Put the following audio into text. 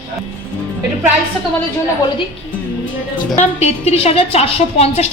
একটু প্রাইসটা তোমাদের জন্য বলে দিই, দাম 33,450।